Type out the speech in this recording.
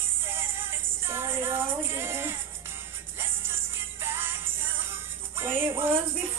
Start it all again. Way it was before.